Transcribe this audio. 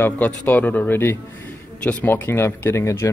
I've got started already, just mocking up, getting a general.